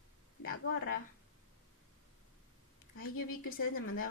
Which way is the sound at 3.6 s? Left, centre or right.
Left.